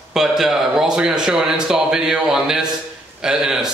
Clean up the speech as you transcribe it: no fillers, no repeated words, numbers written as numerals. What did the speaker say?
But we're also going to show an install video on this in a